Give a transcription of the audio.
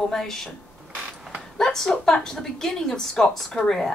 Formation. Let's look back to the beginning of Scott's career.